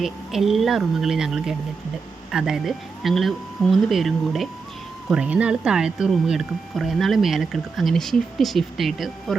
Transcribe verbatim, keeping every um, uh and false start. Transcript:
എല്ലാ റൂമുകളിലും ഞങ്ങൾ കിടന്നിട്ടുണ്ട്. അതായത് ഞങ്ങൾ മൂന്ന് പേരും കൂടെ കുറേ നാൾ താഴത്തെ റൂം കിടക്കും, കുറേ നാൾ മേലെ കിടക്കും. അങ്ങനെ ഷിഫ്റ്റ് ഷിഫ്റ്റായിട്ട്.